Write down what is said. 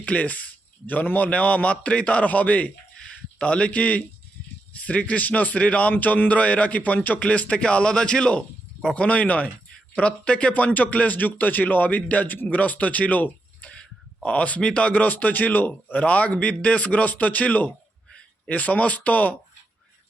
ক্লেশ জন্ম নেওয়া মাত্রই তার হবে। তাহলে কি শ্রীকৃষ্ণ, শ্রীরামচন্দ্র এরা কি পঞ্চক্লেশ থেকে আলাদা ছিল? কখনোই নয়। প্রত্যেকে পঞ্চক্লেশ যুক্ত ছিল, অবিদ্যাগ্রস্ত ছিল, অস্মিতাগ্রস্ত ছিল, রাগ বিদ্বেষগ্রস্ত ছিল। এ সমস্ত।